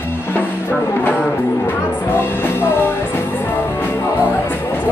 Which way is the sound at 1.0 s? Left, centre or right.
Left.